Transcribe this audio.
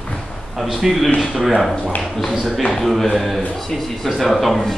Ah, vi spiego dove ci troviamo qua, così sapete dove. Sì. Questa è la tomba di